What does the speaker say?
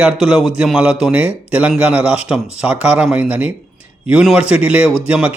విద్యార్థుల ఉద్యమాలతోనే తెలంగాణ రాష్ట్రం సాకారమైందని, యూనివర్సిటీలే ఉద్యమ.